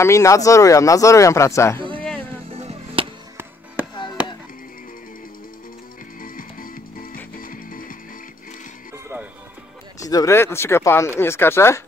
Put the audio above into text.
Nadzorują pracę. Dzień dobry, dlaczego pan nie skacze?